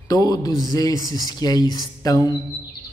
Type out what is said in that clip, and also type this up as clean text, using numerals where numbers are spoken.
Todos esses que aí estão.